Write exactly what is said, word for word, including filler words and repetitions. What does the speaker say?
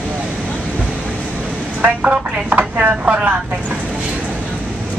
Cabin crew, please be seated for landing.